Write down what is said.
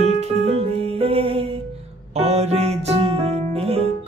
खिले और जीने।